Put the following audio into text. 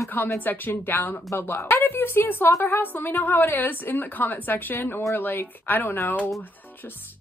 The comment section down below. And if you've seen Slotherhouse, let me know how it is in the comment section, or like, I don't know, just